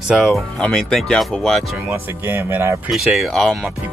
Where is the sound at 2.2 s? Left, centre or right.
Right.